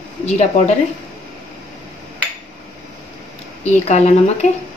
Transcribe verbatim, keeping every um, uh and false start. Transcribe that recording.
जीरा पाउडर है, ये काला नमक है।